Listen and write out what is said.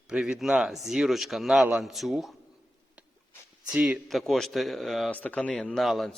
Привідна зірочка на ланцюг. Ці також стакани на ланцюг.